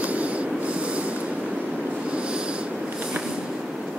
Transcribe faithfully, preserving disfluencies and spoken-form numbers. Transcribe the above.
(no speech)